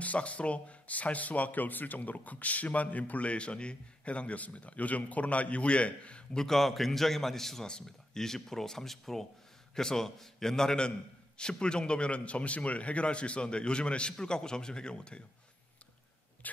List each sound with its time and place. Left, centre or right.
0.0 s speech: left
6.3 s a man's voice: centre